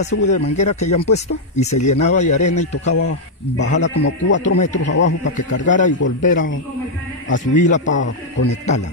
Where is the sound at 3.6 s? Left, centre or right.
Left.